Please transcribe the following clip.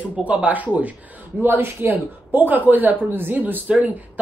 Um pouco abaixo hoje. No lado esquerdo, pouca coisa é produzida, o Sterling.